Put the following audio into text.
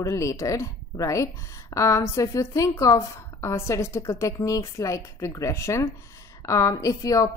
Related, right? So if you think of statistical techniques like regression, if your